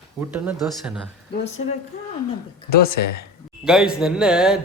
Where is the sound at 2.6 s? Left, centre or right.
Left.